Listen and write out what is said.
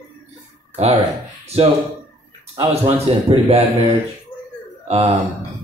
All right. So I was once in a pretty bad marriage.